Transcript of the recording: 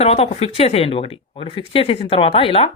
తర్వాత ఒక ఫిక్స్ చేసేయండి. ఒకటి ఫిక్స్ చేసేసిన తర్వాత ఇలా.